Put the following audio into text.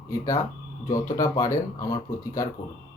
এটা যতটা পারেন আমার প্রতিকার করুন।